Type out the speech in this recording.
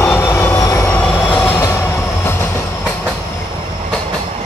(no speech)